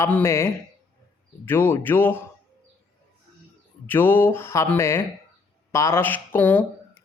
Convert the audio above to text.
हमें पारस्कों।